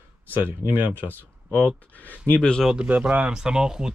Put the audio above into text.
Serio, nie miałem czasu. Niby, że odebrałem samochód.